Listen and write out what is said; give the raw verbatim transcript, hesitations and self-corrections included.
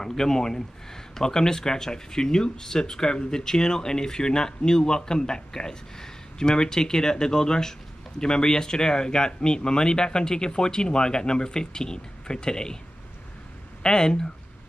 Good morning. Welcome to Scratch Life. If you're new, subscribe to the channel, and if you're not new, welcome back, guys. Do you remember ticket at the Gold Rush? Do you remember yesterday I got me my money back on ticket fourteen? Well, I got number fifteen for today. And